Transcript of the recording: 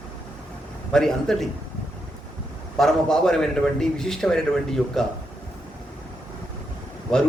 మరి అంతటి పరమ పావనమైనటువంటి విశిష్టమైనటువంటి యొక్క.